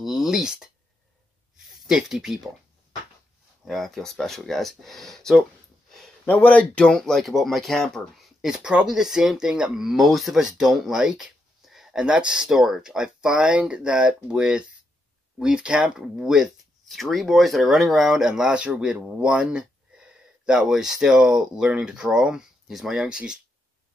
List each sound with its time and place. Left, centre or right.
0.0 s speech: centre
1.7 s speech: centre
3.6 s speech: centre
6.2 s a man's voice: left
6.9 s speech: centre
16.8 s speech: centre